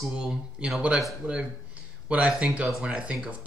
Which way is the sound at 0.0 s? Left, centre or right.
Centre.